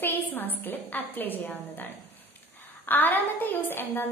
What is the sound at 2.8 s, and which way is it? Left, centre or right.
A woman's voice, left.